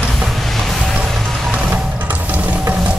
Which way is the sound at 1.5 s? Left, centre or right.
Right.